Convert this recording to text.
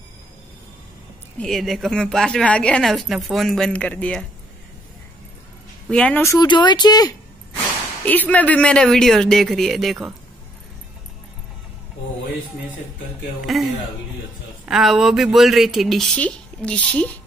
ये देखो, मैं पास में आ गया ना, उसने फोन बंद कर दिया। वियानो શું જોવે છે? इसमें भी मेरे वीडियोस देख रही है, देखो। वो वॉइस मैसेज करके वो तेरा वीडियो सर्च। हाँ, वो भी बोल रही थी डिशी डिशी।